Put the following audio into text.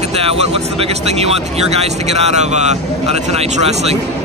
At that, what's the biggest thing you want your guys to get out of tonight's wrestling?